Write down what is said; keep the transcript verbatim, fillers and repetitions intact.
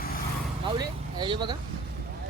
माऊली, हे बघा.